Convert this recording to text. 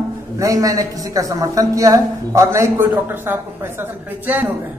नहीं मैंने किसी का समर्थन किया है और नहीं कोई डॉक्टर साहब को पैसा से बेचैन हो गए।